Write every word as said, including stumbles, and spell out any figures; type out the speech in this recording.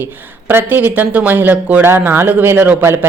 ప్రతి వితంతు మహిళకు కూడా నాలుగు వేల రూపాయల.